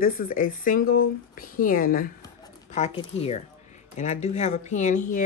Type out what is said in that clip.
This is a single pen pocket here. And I do have a pen here.